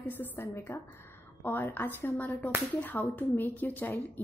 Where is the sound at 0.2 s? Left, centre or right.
Left.